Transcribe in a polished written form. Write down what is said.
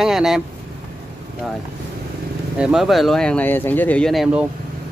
Anh em. Rồi. Thì mới về lô hàng này sẽ giới thiệu với anh em luôn.